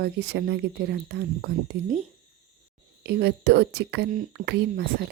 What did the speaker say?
ಚೆನ್ನಾಗಿದ್ದೀರಾ ಅಂತ ಅಂದ್ಕೊತೀನಿ. ಇವತ್ತು ಚಿಕನ್ ಗ್ರೀನ್ ಮಸಾಲೆ.